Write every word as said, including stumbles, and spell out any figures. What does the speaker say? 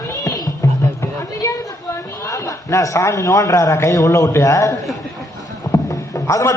அமைதியா இருங்க சுவாமி. என்ன சாமி நோன்றாரா கையை உள்ள விட்டு? அது.